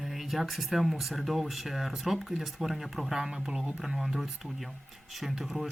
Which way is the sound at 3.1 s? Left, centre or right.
Centre.